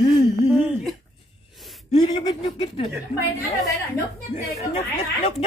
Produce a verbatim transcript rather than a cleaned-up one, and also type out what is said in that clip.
Nhúc nhích nhúc nhích. Bên anh bên là nhúc nhích đi. Nhúc nhích nhúc.